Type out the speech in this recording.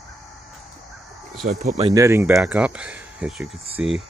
So I put my netting back up, as you can see.